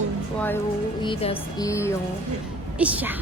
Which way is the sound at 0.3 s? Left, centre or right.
Centre.